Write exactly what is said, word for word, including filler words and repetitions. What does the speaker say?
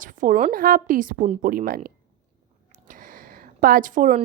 ফোড়ন half teaspoon পরিমাণে। পাঁচ ফোড়ন।